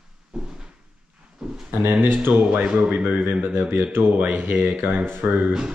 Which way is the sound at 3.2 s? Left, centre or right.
Right.